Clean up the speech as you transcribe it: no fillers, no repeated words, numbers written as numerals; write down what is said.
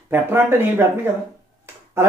పెట్టరంటే నేను పెట్టను కదా. అలా.